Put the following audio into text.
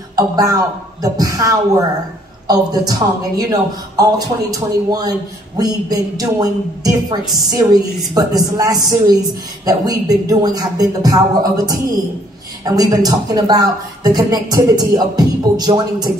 About the power of the tongue. And you know, all 2021, we've been doing different series, but this last series that we've been doing have been the power of a team. And we've been talking about the connectivity of people joining together.